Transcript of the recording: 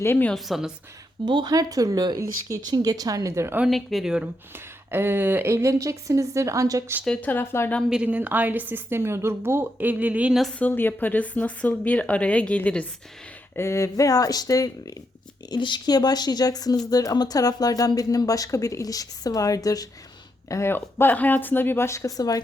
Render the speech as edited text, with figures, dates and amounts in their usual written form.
Gelemiyorsanız bu her türlü ilişki için geçerlidir. Örnek veriyorum. Evleneceksinizdir ancak işte taraflardan birinin ailesi istemiyordur. Bu evliliği nasıl yaparız, nasıl bir araya geliriz? Veya işte ilişkiye başlayacaksınızdır ama taraflardan birinin başka bir ilişkisi vardır. Hayatında bir başkası var.